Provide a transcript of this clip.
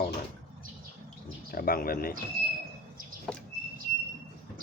หน่อย ถ้าบังแบบนี้